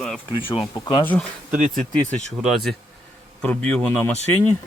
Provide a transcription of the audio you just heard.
Включу вам покажу. 30 тисяч в разі пробігу на машині.